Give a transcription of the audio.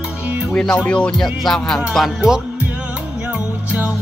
Nguyên Audio nhận giao hàng toàn quốc.